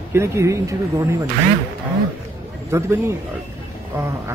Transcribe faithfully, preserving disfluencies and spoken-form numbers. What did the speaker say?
किनकि रिइन्टरभ्यू गर्ने भनेको जति पनि।